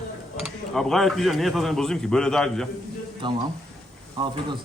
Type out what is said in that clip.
Abi gayet güzel. Niye tadını bozayım ki? Böyle daha güzel. Tamam. Afiyet olsun.